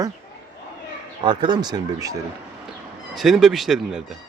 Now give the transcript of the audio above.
Arkada mı senin bebişlerin? Senin bebişlerin nerede?